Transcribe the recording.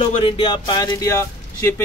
Over India, pan India shipping.